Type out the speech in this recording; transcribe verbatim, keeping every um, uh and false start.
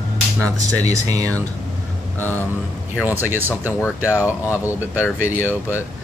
Not the steadiest hand. Um, here, once I get something worked out, I'll have a little bit better video, but.